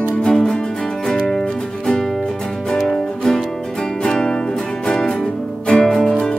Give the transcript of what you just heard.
(no speech)